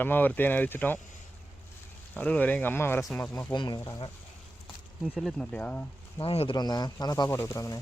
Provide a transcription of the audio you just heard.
அம்மா ஒரு தேன் அரிச்சிட்டோம். நடுவில் வர எங்கள் அம்மா வேறு சும்மா சும்மா ஃபோன் பண்ணி வராங்க. நீ செல்லு எடுத்துன்னு வரலையா? நானும் எடுத்துகிட்டு வந்தேன். நான் தான் பாப்பாட்ட எடுத்துகிட்டு வந்தேனே.